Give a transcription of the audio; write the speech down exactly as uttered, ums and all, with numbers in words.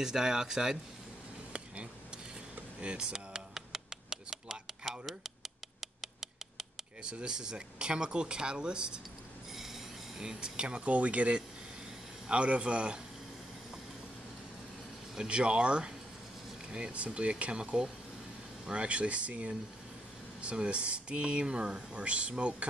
Is dioxide. Okay, it's uh, this black powder. Okay, so this is a chemical catalyst. It's a chemical. We get it out of a, a jar. Okay, it's simply a chemical. We're actually seeing some of the steam or, or smoke.